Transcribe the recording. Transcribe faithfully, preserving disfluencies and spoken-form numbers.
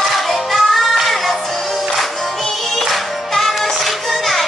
べたらすぐに楽しくな。